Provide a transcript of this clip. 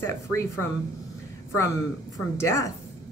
Set free from death.